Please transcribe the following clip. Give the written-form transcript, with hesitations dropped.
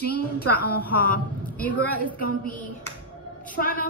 Shein try on haul. And your girl is gonna be trying on.